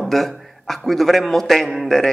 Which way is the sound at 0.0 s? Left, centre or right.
Centre.